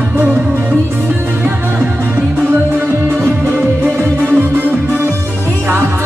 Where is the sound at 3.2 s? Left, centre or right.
Right.